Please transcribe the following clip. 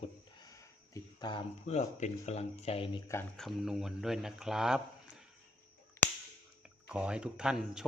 กด ติดตามเพื่อเป็นกำลังใจในการคำนวณด้วยนะครับ ขอให้ทุกท่านโช